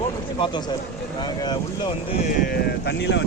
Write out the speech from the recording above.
வச்சு பார்த்தோம் சார். நாங்கள் உள்ளே வந்து தண்ணியெலாம்.